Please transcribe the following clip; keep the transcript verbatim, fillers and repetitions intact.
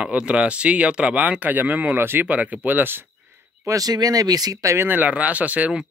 Otra silla, otra banca, llamémoslo así, para que puedas, pues si viene visita, viene la raza, hacer un